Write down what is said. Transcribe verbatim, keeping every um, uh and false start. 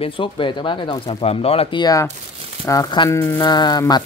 Bên shop về cho bác cái dòng sản phẩm đó là cái à, khăn à, mặt.